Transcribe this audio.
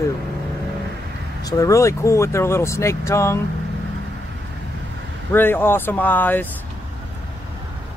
So they're really cool with their little snake tongue. Really awesome eyes.